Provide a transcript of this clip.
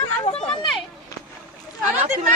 মান সম্মান নেই। সারাদিন।